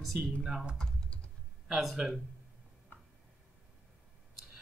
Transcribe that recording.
See now as well.